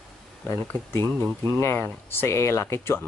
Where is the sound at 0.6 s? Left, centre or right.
Left.